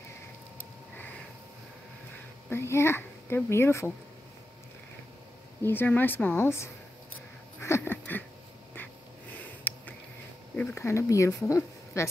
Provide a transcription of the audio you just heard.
But yeah, they're beautiful. These are my smalls. They're kind of beautiful.